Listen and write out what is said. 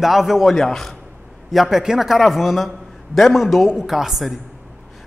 Olhar, e a pequena caravana demandou o cárcere.